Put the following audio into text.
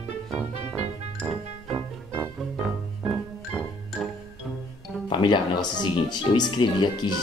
Família, o negócio é o seguinte, eu escrevi aqui